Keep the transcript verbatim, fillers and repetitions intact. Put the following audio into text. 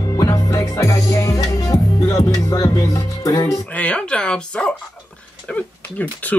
When I flex, I got gains. You got business, I got business, but hangs. Hey, I'm just so. Let me give two.